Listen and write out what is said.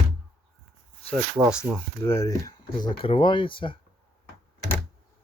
Все класно, двері закриваються.